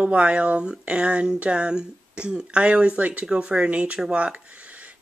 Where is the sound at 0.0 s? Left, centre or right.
Right.